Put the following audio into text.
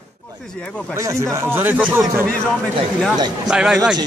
Cortesia, ecco qua. Ragazzi, sindaco di Treviso, mettiti là. Vai, vai, vai.